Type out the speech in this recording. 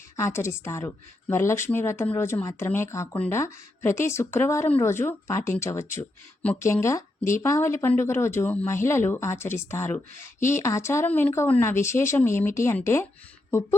ఆచరిస్తారు. వరలక్ష్మి వ్రతం రోజు మాత్రమే కాకుండా ప్రతి శుక్రవారం రోజు పాటించవచ్చు. ముఖ్యంగా దీపావళి పండుగ రోజు మహిళలు ఆచరిస్తారు. ఈ ఆచారం వెనుక ఉన్న విశేషం ఏమిటి అంటే, ఉప్పు.